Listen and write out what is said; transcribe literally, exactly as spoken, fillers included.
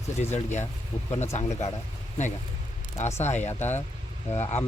Result घ्या, उत्पन्न चांगलं काढा, नाही का? असं आहे. आता अ, आम.